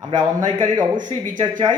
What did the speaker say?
আমরা অন্যায়কারীর অবশ্যই বিচার চাই।